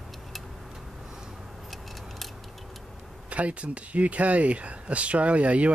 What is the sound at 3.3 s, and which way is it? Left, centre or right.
Speech, right.